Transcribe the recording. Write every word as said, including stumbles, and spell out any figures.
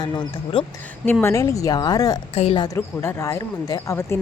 ಅನ್ನುವಂಥವ್ರು ನಿಮ್ಮ ಮನೇಲಿ ಯಾರ ಕೈಲಾದರೂ ಕೂಡ ರಾಯರ ಮುಂದೆ ಅವತ್ತಿನ.